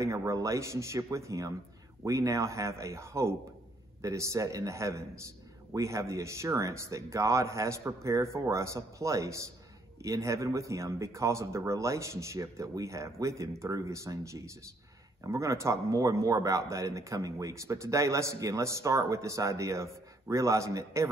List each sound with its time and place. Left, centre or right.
0.0 s a man's voice: right